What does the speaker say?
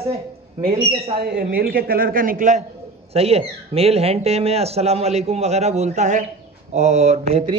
Mail के colour का निकला है, सही है। मेल हैंड टेम है, अस्सलाम वालेकुम वगैरह बोलता है और बेहतरीन।